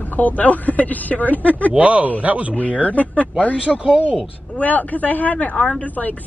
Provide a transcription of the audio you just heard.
I'm cold though. I just shivered. Whoa, that was weird. Why are you so cold? Well, because I had my arm just